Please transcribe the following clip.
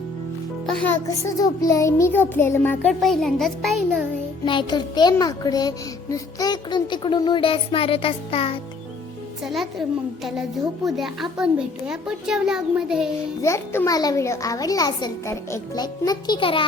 पहा कसं झोपलंय. मी झोपलेलं माकड पहिल्यांदाच पाहिलंय, नाहीतर ते माकडे नुसते इकडून तिकडून उड्याच मारत असतात. चला तर मग त्याला झोपू द्या. आपण भेटूया पुढच्या व्लॉग मध्ये. जर तुम्हाला व्हिडिओ आवडला असेल तर एक लाईक नक्की करा.